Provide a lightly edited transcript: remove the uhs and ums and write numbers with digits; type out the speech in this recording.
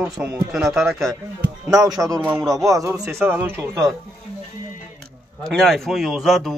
Сомон кунатарака нав шадор мамура бо 1300, 1400. Ин iPhone 11.